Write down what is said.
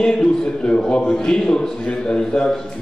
D'où cette robe grise, Oxygène d'Alisa qui